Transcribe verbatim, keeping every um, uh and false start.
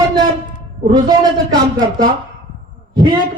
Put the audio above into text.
ज्ञान रुजवण्याचं काम करता. ही एक.